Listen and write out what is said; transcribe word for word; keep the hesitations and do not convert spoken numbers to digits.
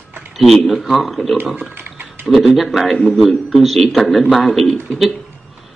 Thiền nó khó ở chỗ đó. Bởi vì tôi nhắc lại, một người cư sĩ cần đến ba vị. Thứ nhất.